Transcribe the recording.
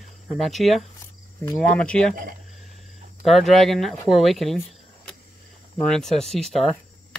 Machia. Guard Dragon Core Awakening. Marincess Sea Star.